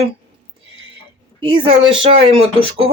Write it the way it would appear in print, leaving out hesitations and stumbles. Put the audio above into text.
І залишаємо тушкувати.